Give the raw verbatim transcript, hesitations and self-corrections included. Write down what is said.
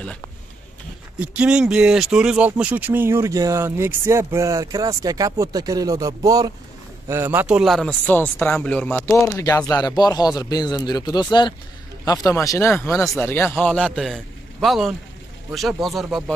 Ikki ming besh, to'rt yuz oltmish uch ming yurgan Nexia bir, kraska kapotda, kriloda bor. E, motorlarimiz Sons tramblyor motor, gazlari bor, hozir benzinda yuribdi do'stlar. Avtomashina mana sizlarga holati. Balon o'sha bozor.